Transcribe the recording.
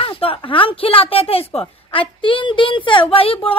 तो हम खिलाते थे इसको। आज 3 दिन से वही बुढ़वा।